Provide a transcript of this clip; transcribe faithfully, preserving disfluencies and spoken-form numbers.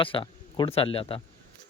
असा कुठं चालले आता?